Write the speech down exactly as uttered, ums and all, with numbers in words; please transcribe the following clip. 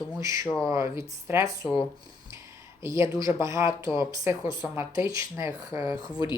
Тому що від стресу є дуже багато психосоматичних хворіб.